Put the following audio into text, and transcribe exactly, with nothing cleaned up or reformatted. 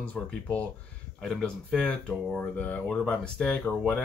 Where people item doesn't fit or the order by mistake or whatever.